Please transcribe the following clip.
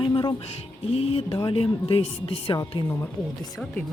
Таймером. І далі десь 10-й номер. О, 10-й.